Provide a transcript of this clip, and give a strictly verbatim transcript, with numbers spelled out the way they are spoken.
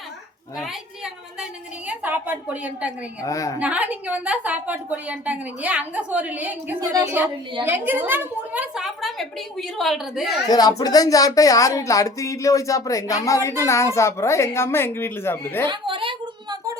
காயத்ரி அங்க வந்தா என்னங்கிறீங்க, சாப்பாடு பொடியன்ட்டாங்கிறீங்க. ஆ. நான் இங்க வந்தா சாப்பாடு பொடியன்ட்டாங்கிறீங்க. அங்க சோறு இல்லையா, இங்க சோறு இல்லையா? எங்க இருந்தாலும் மூணு வேளை சாப்பிடாம எப்படி உயிர் வாழ்றது? சரி, அப்படிதான் சாப்பிட்டா யார் வீட்டுல? அடுத்த வீட்லயே போய் சாப்பிடுறோம். எங்க அம்மா வீட்டுல நாங்க சாப்பிடுறோம், எங்க அம்மா எங்க வீட்டுல சாப்பிடுது. நாங்க ஒரே குடும்பமா கூட.